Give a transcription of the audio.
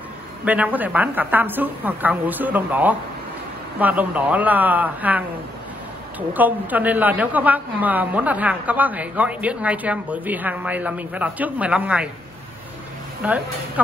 Bên em có thể bán cả tam sự hoặc cả ngũ sự đồng đỏ. Và đồng đỏ là hàng thủ công, cho nên là nếu các bác mà muốn đặt hàng, các bác hãy gọi điện ngay cho em, bởi vì hàng này là mình phải đặt trước 15 ngày. Đấy.